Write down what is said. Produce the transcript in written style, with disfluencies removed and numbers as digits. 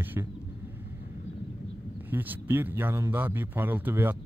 Hiçbir yanında bir parıltı veya